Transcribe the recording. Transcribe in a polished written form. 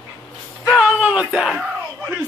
Oh, what was that? What is